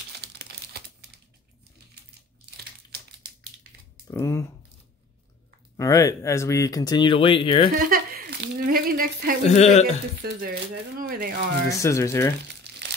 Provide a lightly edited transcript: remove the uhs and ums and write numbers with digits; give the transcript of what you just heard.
Boom. All right, as we continue to wait here. Maybe next time we need to get the scissors. I don't know where they are. The scissors here.